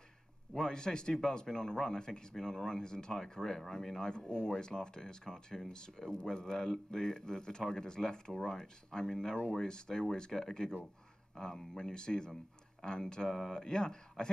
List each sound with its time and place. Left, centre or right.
0.5 s speech: left